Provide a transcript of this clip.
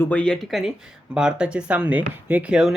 Dubai या ठिकाणी भारताचे सामने हे खेळवण्यात.